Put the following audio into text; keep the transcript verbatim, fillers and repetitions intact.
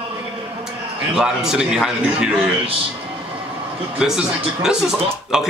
I'm glad I'm sitting behind the computer here. This is, this is, okay.